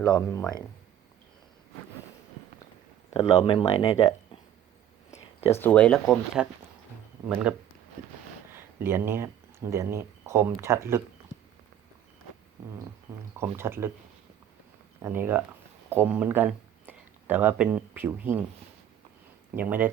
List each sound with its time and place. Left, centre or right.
0.1 s speech: centre
3.1 s speech: centre
5.5 s speech: centre
13.4 s speech: centre
15.0 s speech: centre
19.5 s speech: centre